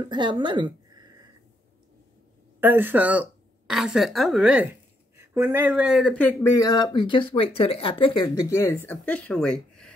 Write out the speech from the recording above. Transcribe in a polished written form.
Have money. And so I said, I'm ready. When they're ready to pick me up, you just wait till I think it begins officially.